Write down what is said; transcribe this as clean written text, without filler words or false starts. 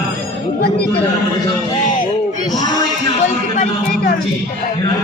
উপর দিতে গোলকিপারকেই তো আমি দেখতে পাই।